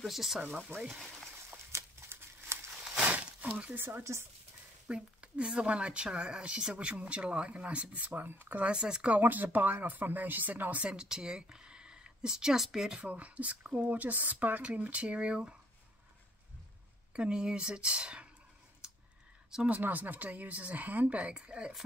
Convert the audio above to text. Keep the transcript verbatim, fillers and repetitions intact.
It was just so lovely. Oh, this, I just, we, this is the one I chose. Uh, she said, which one would you like? And I said, this one. Because I said, I wanted to buy it off from her. And she said, no, I'll send it to you. It's just beautiful. This gorgeous, sparkly material. Going to use it. It's almost nice enough to use as a handbag.